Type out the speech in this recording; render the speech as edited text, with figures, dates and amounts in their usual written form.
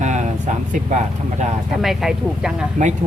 30 บาทธรรมดาครับ ทำไมขายถูกจังอะ ไม่ถูก